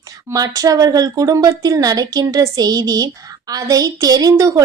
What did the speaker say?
மற்றவர்கள் குடும்பத்தில் நடக்கின்ற செய்தி அதை தெரிந்து.